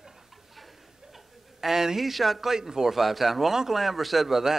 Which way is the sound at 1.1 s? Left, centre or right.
Centre.